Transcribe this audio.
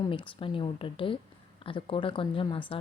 Mix பண்ணி விட்டுட்டு அது கூட கொஞ்சம் மசாலா.